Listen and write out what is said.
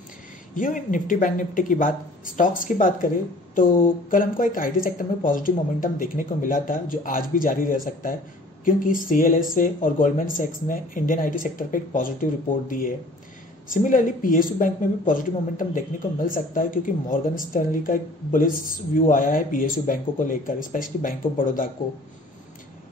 ये हुई Nifty bank Nifty की बात। स्टॉक्स की बात करें तो कल हमको एक IT sector में पॉजिटिव मोमेंटम देखने को मिला था जो आज भी जारी रह सकता है, क्योंकि CLSA और गोल्डमैन सैक्स ने इंडियन IT sector पे एक पॉजिटिव रिपोर्ट दी है। Similarly PSU bank में भी पॉजिटिव मोमेंटम देखने को मिल सकता है, क्योंकि मॉर्गन स्टैनली का एक बुलिश व्यू आया है PSU बैंकों को लेकर, specially bank of Baroda को।